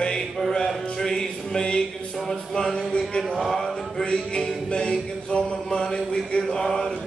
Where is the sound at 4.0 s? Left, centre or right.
Left.